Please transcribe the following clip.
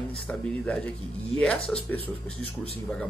Instabilidade aqui. E essas pessoas com esse discursinho vagabundo,